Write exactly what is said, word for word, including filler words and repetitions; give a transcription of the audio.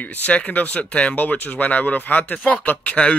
second of September, which is when I would have had to fuck the cow.